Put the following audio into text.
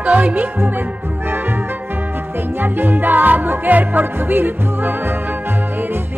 Doy mi juventud, quiteña linda mujer por tu virtud. Eres de